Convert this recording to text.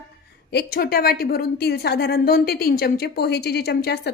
एक छोट्या वाटी भरून तीळ, साधारण 2 ते 3 चमचे पोहेचे जे चमचे असतात.